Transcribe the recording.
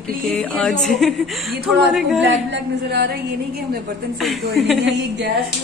क्योंकि आज ये थोड़ा आपको ब्लैक ब्लैक नजर आ रहा है, ये नहीं कि हमने बर्तन से धोए नहीं है, ये गैस।